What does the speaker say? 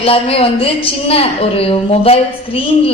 எல்லாருமே வந்து சின்ன ஒரு மொபைல் ஸ்க்ரீன்ல.